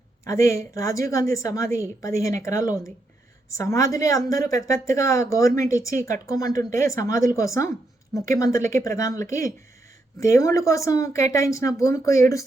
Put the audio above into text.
అదే రాజీవ్ గాంధీ సమాధి 15 ఎకరాల్లో ఉంది. సమాధులే అందరూ పెద్ద పెద్దగా గవర్నమెంట్ ఇచ్చి కట్టుకోమంటుంటే సమాధుల కోసం ముఖ్యమంత్రులకి, ప్రధానులకి దేవుళ్ళ కోసం కేటాయించిన భూమికి.